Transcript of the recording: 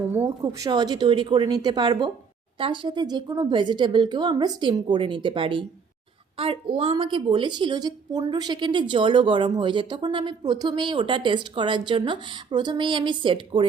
মোমো খুব সহজে তৈরি করে নিতে পারবো। তার সাথে যে কোনো ভেজিটেবলকেও আমরা স্টিম করে নিতে পারি। আর ও আমাকে বলেছিল যে 15 সেকেন্ডে জলও গরম হয়ে যায়। তখন আমি প্রথমেই ওটা টেস্ট করার জন্য প্রথমেই আমি সেট করে।